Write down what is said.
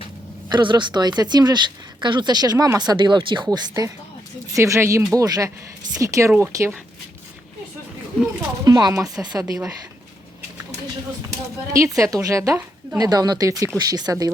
Розростається. Цим же ж, кажу, це ще ж мама садила в ті хости. Це вже їм, Боже, скільки років. Мама все садила. Поки ж набере. І це теж, да? Да. Недавно ти ці кущі садила.